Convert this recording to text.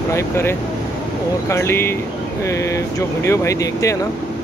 Subscribe करें और kindly जो वीडियो भाई देखते हैं ना।